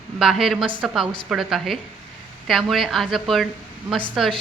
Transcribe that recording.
बाहेर मस्त पाऊस पडत आहे, त्यामुळे आज आपण मस्त.